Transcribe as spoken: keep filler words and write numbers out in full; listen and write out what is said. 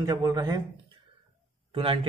क्या बोल रहा है, टू नाइन्टी।